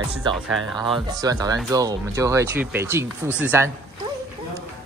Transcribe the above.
来吃早餐，然后吃完早餐之后，我们就会去北进富士山。